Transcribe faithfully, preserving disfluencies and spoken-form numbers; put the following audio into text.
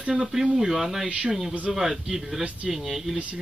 Если напрямую она еще не вызывает гибель растения или сильнее